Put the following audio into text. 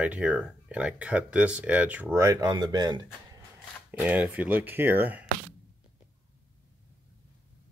Right here, and I cut this edge right on the bend. And if you look here,